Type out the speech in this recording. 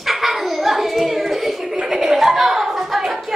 Oh my.